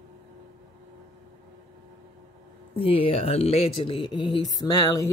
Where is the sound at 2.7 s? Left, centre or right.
Left.